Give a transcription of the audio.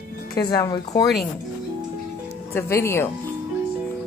Because I'm recording the video.